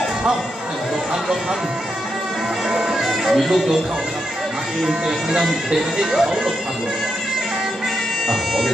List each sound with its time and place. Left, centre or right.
2.7 s music: centre
5.0 s speech: centre